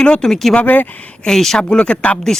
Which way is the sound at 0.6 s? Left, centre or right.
Centre.